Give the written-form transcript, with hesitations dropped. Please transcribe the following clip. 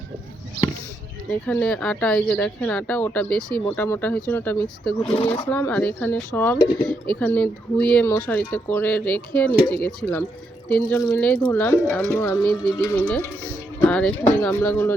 এখানে আটা, এই যে দেখেন আটা, ওটা বেশি মোটা মোটা হয়েছিল, ওটা মিক্সিতে ঘুটিয়ে নিয়ে আসলাম। আর এখানে সব এখানে ধুয়ে মশারিতে করে রেখে নিচে গেছিলাম। তিনজন মিলেই ধুলাম, আম্মু আমি দিদি মিলে। আর এখানে গামলাগুলো।